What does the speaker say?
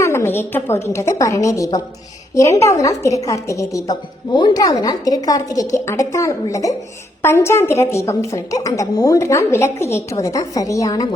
நம்ம ஏற்றப் போகின்றது பரணி தீபம். இரண்டாவது நாள் திருக்கார்த்திகை தீபம். மூன்றாவது நாள் திருக்கார்த்திகைக்கு அடுத்த நாள் உள்ளது பஞ்சாந்திர தீபம்னு சொல்லிட்டு அந்த 3 நாள் விளக்கு ஏற்றுவது தான் சரியான.